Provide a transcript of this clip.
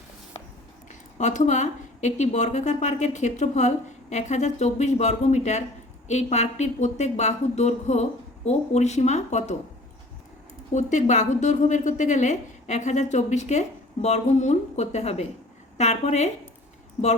অথবা একটি বর্গাকার পার্কের ক্ষেত্রফল 1024 বর্গমিটার, এই পার্কটির প্রত্যেক বাহুর দৈর্ঘ্য ও পরিসীমা কত? প্রত্যেক বাহুর দৈর্ঘ্য বের করতে গেলে 1024কে বর্গমূল করতে হবে, তারপরে।